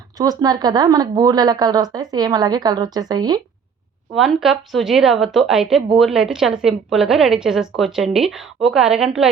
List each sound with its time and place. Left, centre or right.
0.2 s a woman's voice: centre
4.1 s a woman's voice: centre